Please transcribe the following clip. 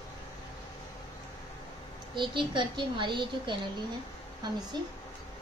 एक एक करके हमारी ये जो कैनोली है हम इसे।